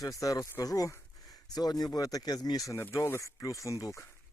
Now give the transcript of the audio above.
Все розкажу. Сьогодні буде таке змішане: бджоли плюс фундук.